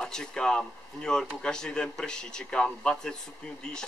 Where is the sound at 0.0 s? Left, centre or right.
Centre.